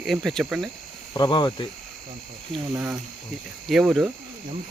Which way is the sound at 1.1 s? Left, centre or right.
Centre.